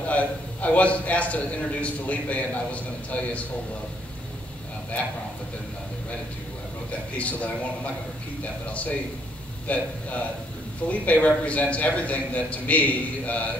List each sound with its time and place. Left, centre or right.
0.1 s a man's voice: left
6.9 s a man's voice: left
9.7 s a man's voice: left
10.9 s a man's voice: left